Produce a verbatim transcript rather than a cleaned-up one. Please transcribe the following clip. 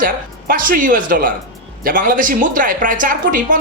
পাঁচশো US dollar, যা বাংলাদেশি মুদ্রায় প্রায় চার কোটি।